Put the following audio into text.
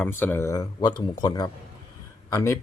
ำเสนอวัตถุมงคลครับ อันนี้